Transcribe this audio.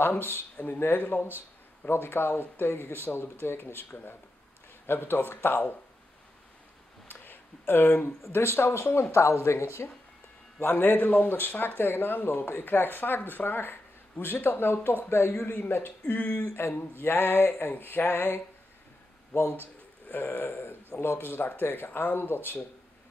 Vlaams en in Nederlands radicaal tegengestelde betekenissen kunnen hebben. We hebben het over taal. Er is trouwens nog een taaldingetje waar Nederlanders vaak tegenaan lopen. Ik krijg vaak de vraag: hoe zit dat nou toch bij jullie met u en jij en gij? Want dan lopen ze daar tegenaan dat ze